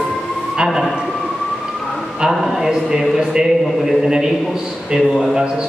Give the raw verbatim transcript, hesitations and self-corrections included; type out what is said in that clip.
Ana. Ana este, fue estéril, no podía tener hijos, pero a causa de